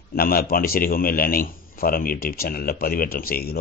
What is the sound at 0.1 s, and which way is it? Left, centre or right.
A man's voice, left.